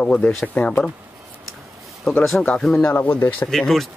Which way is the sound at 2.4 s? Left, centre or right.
Centre.